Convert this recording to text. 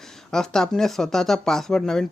असता आपने स्वतःचा पासवर्ड नवीन.